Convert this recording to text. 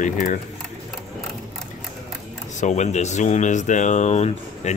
Here. So when the zoom is down and